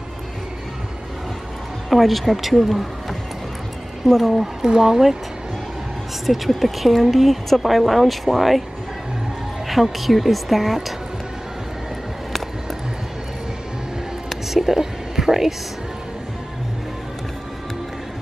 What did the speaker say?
Oh, I just grabbed two of them. Little wallet stitched with the candy. It's up by Loungefly. How cute is that? See the price.